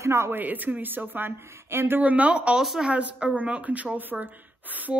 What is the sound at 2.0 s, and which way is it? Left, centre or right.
A woman's voice, right.